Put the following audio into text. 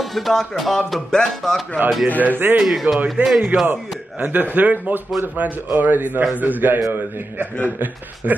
To Dr. Hobbs, the best doctor on Oh, yes, there you go, there you go. And the third most supportive friend already knows this guy over there.